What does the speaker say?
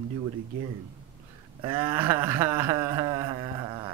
Do it again.